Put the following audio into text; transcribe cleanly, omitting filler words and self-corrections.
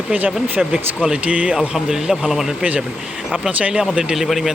পেয়ে যাবেন। Fabrics quality আলহামদুলিল্লাহ ভালো মানের পেয়ে যাবেন। আপনার চাইলে আমাদের ডেলিভারি ম্যান।